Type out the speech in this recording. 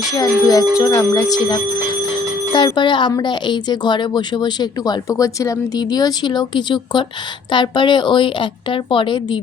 আর দু একজন আমরা ছিলাম। তারপরে আমরা এই যে ঘরে বসে বসে একটু গল্প করছিলাম, দিদিও ছিল কিছুক্ষণ। তারপরে ওই একটার পরে।